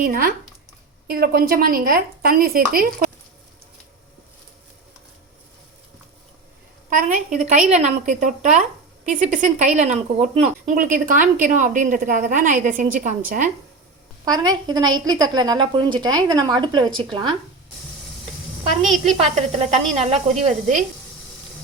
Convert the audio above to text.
அப்படின்னா இதில் கொஞ்சமாக நீங்கள் தண்ணி சேர்த்து பாருங்கள். இது கையில் நமக்கு தொட்டால் பிசு பிசுன்னு கையில் நமக்கு ஒட்டணும். உங்களுக்கு இது காமிக்கணும் அப்படின்றதுக்காக தான் நான் இதை செஞ்சு காமிச்சேன். பாருங்கள், இதை நான் இட்லி தட்டில் நல்லா புழிஞ்சிட்டேன். இதை நம்ம அடுப்பில் வச்சுக்கலாம். பாருங்கள், இட்லி பாத்திரத்தில் தண்ணி நல்லா கொதி வருது.